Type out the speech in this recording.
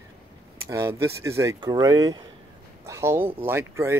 This is a grey hull, light grey